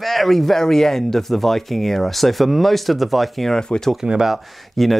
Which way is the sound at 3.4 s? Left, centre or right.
Centre.